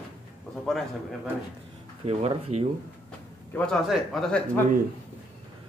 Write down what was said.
Terus apa nih sampai ngertani? Viewer, view. Ki maca sik, cepet. Ini.